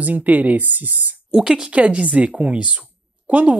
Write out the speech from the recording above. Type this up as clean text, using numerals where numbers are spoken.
interesses. O que que quer dizer com isso? Quando